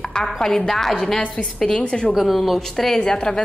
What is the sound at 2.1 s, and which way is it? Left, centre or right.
Speech, centre.